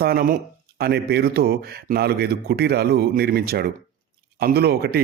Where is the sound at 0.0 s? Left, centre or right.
Right.